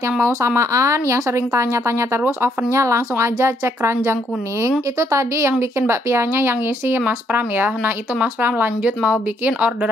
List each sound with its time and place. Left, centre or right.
0.2 s speech: right
2.2 s a woman's voice: right
2.8 s a woman's voice: right
8.8 s speech: right